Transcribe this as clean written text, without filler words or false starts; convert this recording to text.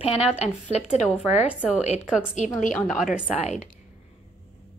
Pan out and flipped it over so it cooks evenly on the other side.